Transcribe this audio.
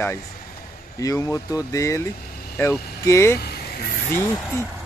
E o motor dele é o Q20.